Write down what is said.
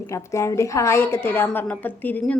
അപ്പോൾ ഞാനൊരു ഹായൊക്കെ തരാൻ പറഞ്ഞപ്പോൾ തിരിഞ്ഞു.